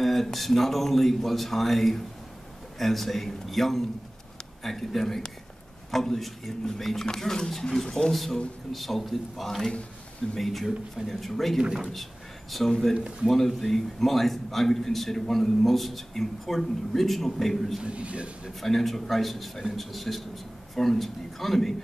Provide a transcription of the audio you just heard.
That not only was Hai, as a young academic, published in the major journals, he was also consulted by the major financial regulators. So that one of the, I would consider one of the most important original papers that he did, The Financial Crisis, Financial Systems, and Performance of the Economy,